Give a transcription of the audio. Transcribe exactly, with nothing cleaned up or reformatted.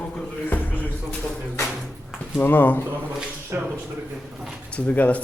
Że jesteś wyżej, są stopnie. No, no. To ma chyba trzy albo cztery piętra. Co ty gadasz?